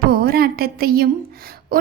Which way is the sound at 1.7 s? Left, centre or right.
Right.